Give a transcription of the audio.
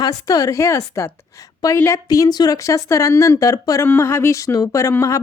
स्तर हे असतात. पहिल्या 3 सुरक्षा स्तरांनंतर परम महाविष्णू, परम.